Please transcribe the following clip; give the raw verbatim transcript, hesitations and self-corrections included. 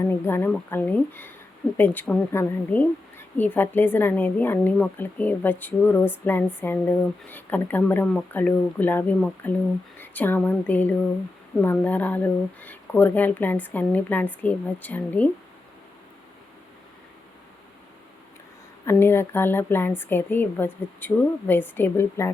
ఆర్గానిక్గానే మొక్కల్ని పెంచుకుంటున్నానండి. ఈ ఫర్టిలైజర్ అనేది అన్ని మొక్కలకి ఇవ్వచ్చు. Rose plants and కనకాంబరం మొక్కలు, గులాబీ మొక్కలు, చామంతిలు, మందారాలు, కూరగాయల ప్లాంట్స్కి, అన్ని ప్లాంట్స్కి ఇవ్వచ్చండి. అన్ని రకాల ప్లాంట్స్కి అయితే ఇవ్వచ్చు. Vegetable plant.